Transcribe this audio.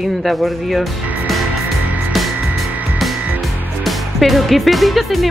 Linda, por Dios. Pero qué perrito tenemos.